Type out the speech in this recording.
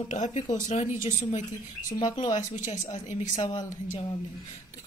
ٹاپِک اوس رانی جسومتی، سُہ مۄکلو اَسہِ، وۄنۍ چھِ اَسہِ آز اَمِکۍ سوالَن ہٕنٛدۍ جواب لیکھٕنۍ۔ تُہۍ۔